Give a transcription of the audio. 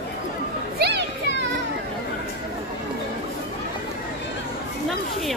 གནམ་གཤིས།